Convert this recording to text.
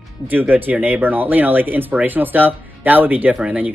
Do good to your neighbor and all, you know, like inspirational stuff. That would be different. And then you